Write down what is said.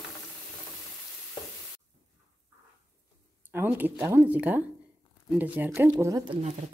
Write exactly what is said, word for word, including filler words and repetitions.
አሁን ቂጣውን እዚህ ጋር እንደዚህ አድርገን ቁርጥ እናደርገዋለን።